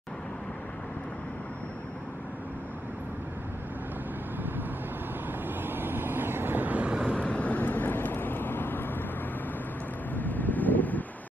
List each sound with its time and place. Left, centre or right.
5.6 s vehicle: right
7.1 s vehicle: left
10.1 s wind: left